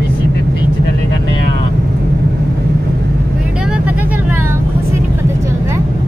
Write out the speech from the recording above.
इसी पे पिच डलेगा नया। वीडियो में पता चल रहा है, आंखों से नहीं पता चल रहा है।